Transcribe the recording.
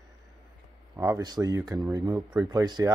Obviously you can replace the